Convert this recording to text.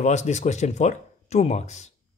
I've asked this question for 2 marks.